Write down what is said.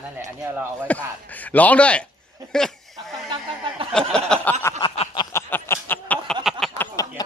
นั่นแหละ อันนี้เราเอาไว้พาด ร้องด้วย